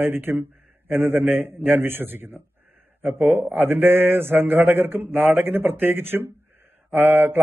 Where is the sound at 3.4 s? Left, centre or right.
Right.